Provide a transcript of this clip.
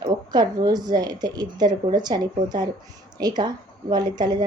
ఒక్క రోజు అయితే ఇద్దరు కూడా చనిపోతారు. ఇక వాళ్ళ తల్లిదండ్రులు.